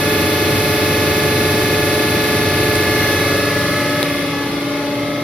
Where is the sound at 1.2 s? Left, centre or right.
Right.